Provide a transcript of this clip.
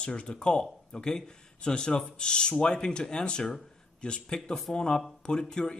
Answers the call, okay? So instead of swiping to answer, just pick the phone up, put it to your